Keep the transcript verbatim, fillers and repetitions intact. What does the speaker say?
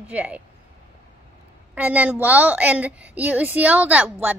J. And then, well, and you see all that web.